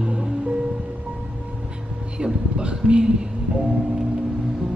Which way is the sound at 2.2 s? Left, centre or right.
Right.